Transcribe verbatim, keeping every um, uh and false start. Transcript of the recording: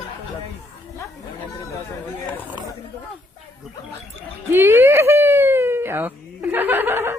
Yee! Oh.